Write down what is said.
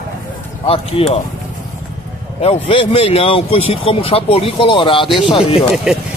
Aqui, ó. É o vermelhão, conhecido como Chapolin Colorado, esse aí, ó.